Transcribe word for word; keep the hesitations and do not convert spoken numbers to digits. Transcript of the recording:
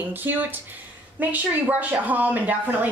Cute. Make sure you brush at home and definitely